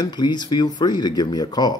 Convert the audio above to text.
Please feel free to give me a call.